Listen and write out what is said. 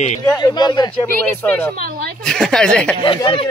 We gotta get a Jeremy Wade photo. Biggest fish of my life.